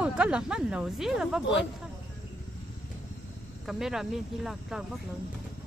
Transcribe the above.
Ka la hman lo zel a va buai thlak. Camera man hi lak tlak vak lo ni.